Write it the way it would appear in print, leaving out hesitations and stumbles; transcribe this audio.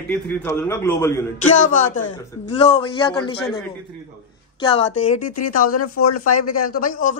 83,000 का global unit. क्या बात है, लो भैया कंडीशन देखो, 83,000। क्या बात है, 83,000 में फोल्ड 5 लेके आए। तो भाई।